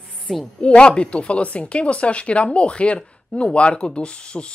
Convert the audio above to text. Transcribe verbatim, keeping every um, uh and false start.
Sim. O Óbito falou assim, quem você acha que irá morrer no arco do